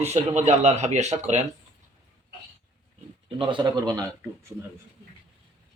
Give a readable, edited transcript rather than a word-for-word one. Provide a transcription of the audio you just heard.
শরীফের মধ্যে আল্লাহর হাবিব এরশাদ করেন, নড়াচড়া করবো না, একটু শুনে।